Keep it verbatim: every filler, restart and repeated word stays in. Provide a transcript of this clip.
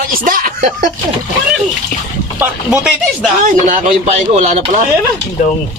Isda! Parang butitis na. Ay, nanakaw yung pain ko, wala na pala. Ayan na. Dong.